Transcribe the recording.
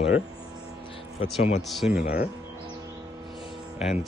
But somewhat similar. And